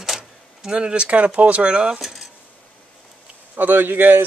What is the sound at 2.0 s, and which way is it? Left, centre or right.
Speech, centre.